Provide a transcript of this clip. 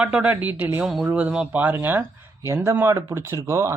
மாட்டோட டீட்டெயிலையும் முழுவதுமாக பாருங்கள். எந்த மாடு பிடிச்சிருக்கோ.